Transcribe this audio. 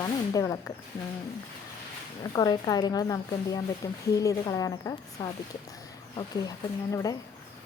എന്റെ വിളക്ക്. കുറേ കാര്യങ്ങൾ നമുക്ക് എന്ത് ചെയ്യാൻ പറ്റും, ഹീൽ ചെയ്ത് കളയാനൊക്കെ സാധിക്കും. ഓക്കെ, അപ്പം ഞാനിവിടെ.